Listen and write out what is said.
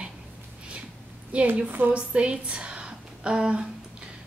Yeah, you fold it.